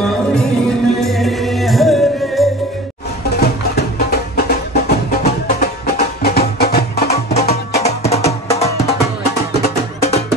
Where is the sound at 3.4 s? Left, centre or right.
Left; by 9.0 s centre.